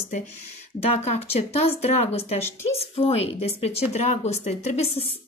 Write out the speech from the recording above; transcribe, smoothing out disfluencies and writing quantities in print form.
Dacă acceptați dragostea, știți voi despre ce dragoste, trebuie să